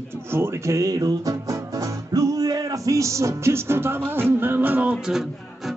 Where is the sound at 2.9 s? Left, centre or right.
Right.